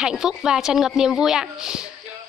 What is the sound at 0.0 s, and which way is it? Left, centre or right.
Speech, centre.